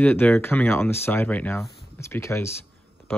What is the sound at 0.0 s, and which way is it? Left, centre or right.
Speech, centre.